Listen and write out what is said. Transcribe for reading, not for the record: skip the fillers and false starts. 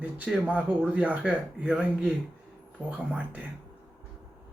நிச்சயமாக உறுதியாக இறங்கி போக மாட்டேன்.